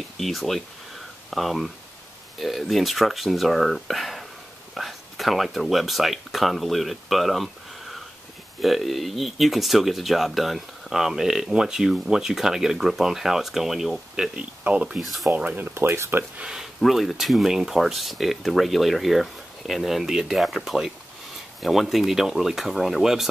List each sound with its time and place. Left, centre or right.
0.2 s speech: centre
8.5 s speech: centre
14.3 s speech: centre
15.0 s speech: centre
15.3 s speech: right
16.8 s speech: centre